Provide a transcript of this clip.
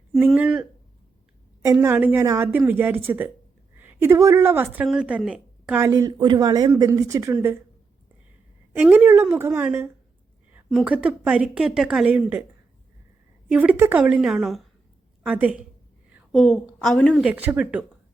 നിങ്ങൾ എന്നാണ് ഞാൻ ആദ്യം വിചാരിച്ചത്. ഇതുപോലുള്ള വസ്ത്രങ്ങൾ തന്നെ. കാലിൽ ഒരു വളയം ബന്ധിച്ചിട്ടുണ്ട്. എങ്ങനെയുള്ള മുഖമാണ്? മുഖത്ത് പരിക്കേറ്റ കലയുണ്ട്. ഇവിടുത്തെ കവിളിനാണോ? അതെ. ഓ, അവനും രക്ഷപ്പെട്ടു.